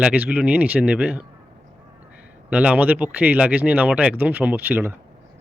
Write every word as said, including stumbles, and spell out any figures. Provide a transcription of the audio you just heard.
লাগেজগুলো নিয়ে নিচে নেবে, নাহলে আমাদের পক্ষে এই লাগেজ নিয়ে নামাটা একদম সম্ভব ছিল না।